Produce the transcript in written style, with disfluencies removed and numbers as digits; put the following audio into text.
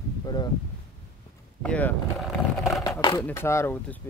But yeah, I put in the title what this